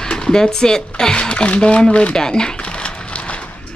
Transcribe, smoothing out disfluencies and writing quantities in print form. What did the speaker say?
That's it. And then we're done.